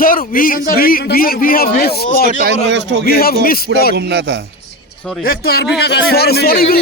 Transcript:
Sir, we have missed spot. Time waste हो गया। We have missed spot. पूरा घूमना था। एक तो आर्मी का गाड़ी। Sorry, will.